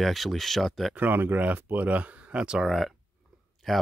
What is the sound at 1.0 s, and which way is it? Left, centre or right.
Speech, right.